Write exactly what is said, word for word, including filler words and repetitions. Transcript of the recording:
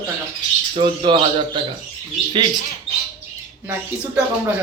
টাকা। চোদ্দ হাজার টাকা ফিক্সড? না, কিছুটা কম রাখা।